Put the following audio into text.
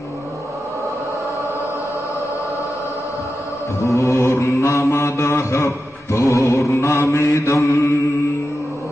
പൂർണ്ണമദഃ പൂർണ്ണമിദം.